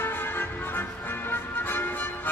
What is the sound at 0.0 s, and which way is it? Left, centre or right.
Music, left.